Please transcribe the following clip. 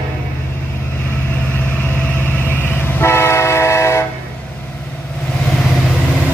(no speech)